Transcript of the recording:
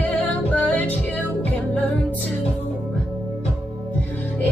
But you can learn to.